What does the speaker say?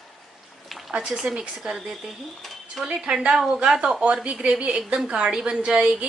अच्छे से मिक्स कर देते हैं। छोले ठंडा होगा तो और भी ग्रेवी एकदम गाढ़ी बन जाएगी।